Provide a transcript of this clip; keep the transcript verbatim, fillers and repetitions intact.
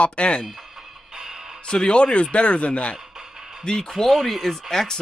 End. So the audio is better than that. The quality is excellent.